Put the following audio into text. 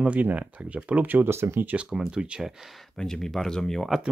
Nowinę. Także polubcie, udostępnijcie, skomentujcie, będzie mi bardzo miło. A